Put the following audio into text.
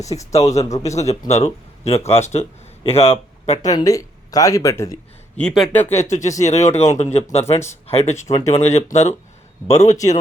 6,000 రూపీస్గా చెప్తున్నారు దీని యొక్క కాస్ట్. ఇక పెట్టండి, కాకి పెట్టది. ఈ పెట్ట యొక్క ఎత్తు వచ్చేసి 21గా ఉంటుంది చెప్తున్నారు ఫ్రెండ్స్. హైట్ వచ్చి 21గా చెప్తున్నారు. బరువు వచ్చి